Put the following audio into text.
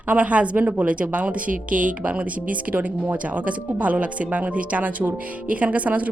আমার হাজব্যান্ডও বলে যে বাংলাদেশি কেক, বাংলাদেশি বিস্কিট অনেক মজা, ওর কাছে খুব ভালো লাগছে। বাংলাদেশি চানাচুর, এখানকার চানাচুর।